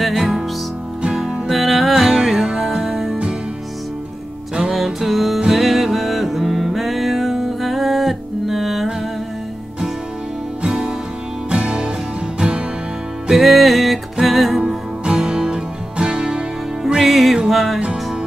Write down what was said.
Tapes. Then I realize they don't deliver the mail at night. Big Pen, rewind.